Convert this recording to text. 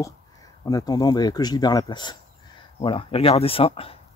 En attendant que je libère la place. Voilà, et regardez ça.